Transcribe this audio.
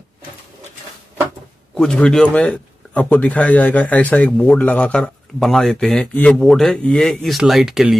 कुछ वीडियो में आपको दिखाया जाएगा ऐसा एक बोर्ड लगाकर बना देते हैं। ये बोर्ड है, ये इस लाइट के लिए।